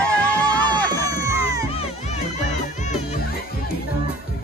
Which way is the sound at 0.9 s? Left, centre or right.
Centre.